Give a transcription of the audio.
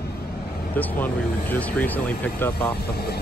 This one we were just recently picked up off of the